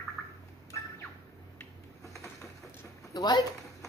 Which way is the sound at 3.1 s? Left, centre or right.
Left.